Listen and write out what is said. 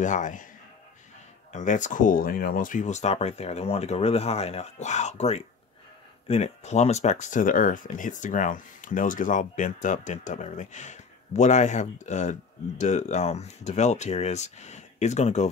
High. And that's cool. And, you know, most people stop right there. They want to go really high, and they're like, wow, great. And then it plummets back to the earth and hits the ground. The nose gets all bent up, dent up, everything. What I have developed here is it's going to go